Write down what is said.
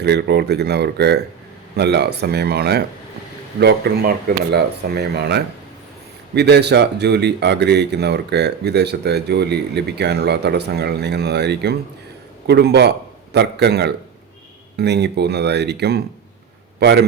മേഖലയിൽ പ്രവർത്തിക്കുന്നവർക്ക് നല്ല സമയമാണ്. ഡോക്ടർമാർക്ക് നല്ല സമയമാണ്. വിദേശ ജോലി ആഗ്രഹിക്കുന്നവർക്ക് വിദേശത്ത് ജോലി ലഭിക്കാനുള്ള തടസ്സങ്ങൾ നീങ്ങുന്നതായിരിക്കും. കുടുംബ തർക്കങ്ങൾ നീങ്ങിപ്പോകുന്നതായിരിക്കും.